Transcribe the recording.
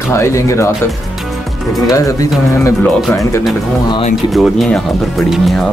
खा ही लेंगे रात तक। लेकिन गाइस अभी तो मैं ब्लॉग एंड करने लगा हूँ। हाँ इनकी डोलियाँ यहाँ पर पड़ी हुई हैं।